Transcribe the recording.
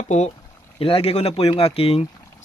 Po, ilalagay ko na po yung aking